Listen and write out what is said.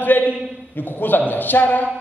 Trade ni kukuza biashara.